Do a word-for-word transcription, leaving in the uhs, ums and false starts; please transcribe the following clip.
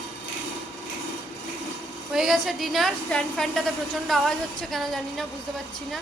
হয়ে গেছে dinner. Stand ফ্যানটাতে প্রচণ্ড আওয়াজ হচ্ছে, কেন জানি না, বুঝতে পারছি না।